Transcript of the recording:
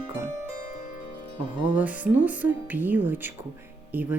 Голосну сопілочку і.